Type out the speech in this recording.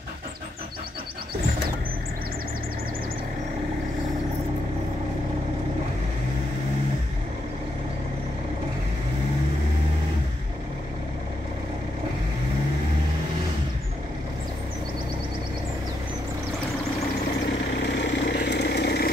(no speech)